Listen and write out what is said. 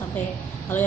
Sampai kalau